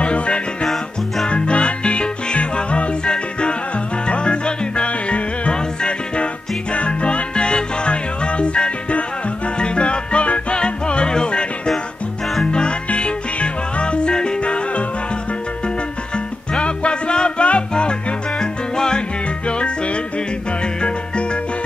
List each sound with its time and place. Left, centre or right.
0.0 s music: left
16.5 s music: left
18.4 s music: left
19.4 s music: left